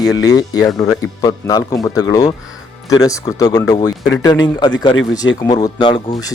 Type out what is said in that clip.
ಯಲ್ಲಿ 224 ಮತಗಳು ತಿರಸ್ಕೃತಗೊಂಡವು. ರಿಟರ್ನಿಂಗ್ ಅಧಿಕಾರಿ ವಿಜಯಕುಮಾರ್ ಉತ್ನಾಳ್.